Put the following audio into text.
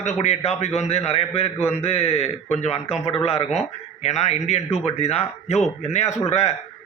இருக்கக்கூடிய டாபிக் வந்து நிறைய பேருக்கு வந்து கொஞ்சம் அன்கம்ஃபர்டபுளாக இருக்கும். ஏன்னா இந்தியன் 2 பற்றி தான். யோ, என்னையா சொல்கிற?